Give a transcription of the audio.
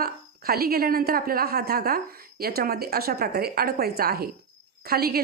खाली गेल्यानंतर आपल्याला हा धागा याच्यामध्ये अशा प्रकारे अडकवायचा आहे. खाली.